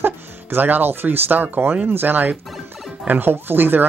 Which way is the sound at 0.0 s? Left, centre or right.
Right.